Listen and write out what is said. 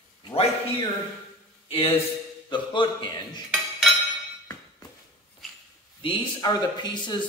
Right here is the hood hinge. These are the pieces